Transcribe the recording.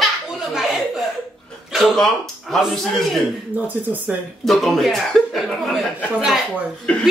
All of my effort. Toka, how do you see this game? Nothing to say. No comment. Yeah, no comment. Like,